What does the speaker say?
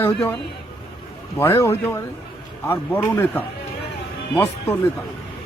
হইতে পারে, ভয়েও হইতে পারে। আর বড় নেতা, মস্ত নেতা।